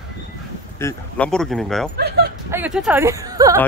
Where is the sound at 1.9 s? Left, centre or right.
Right.